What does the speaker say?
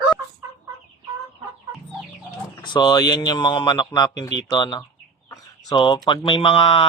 So, yan yung mga manok natin dito, no. So, pag may mga